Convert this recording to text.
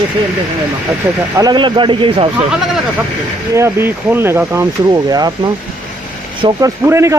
Cell देखने। अच्छा, अलग अलग गाड़ी के हिसाब से। अलग अलग है सबके। ये अभी खोलने का काम शुरू हो गया अपना। शॉकर्स पूरे निकाल।